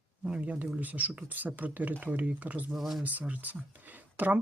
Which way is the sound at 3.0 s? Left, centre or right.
Right.